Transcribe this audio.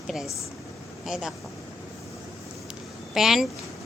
Price. এই দেখো pant.